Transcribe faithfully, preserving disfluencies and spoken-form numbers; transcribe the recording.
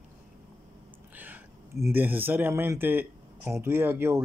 Necesariamente, cuando tú llegas aquí a